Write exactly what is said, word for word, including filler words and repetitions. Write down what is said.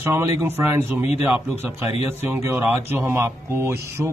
अस्सलाम वालेकुम फ्रेंड्स, उम्मीद है आप लोग सब खैरियत से होंगे। और आज जो हम आपको शो।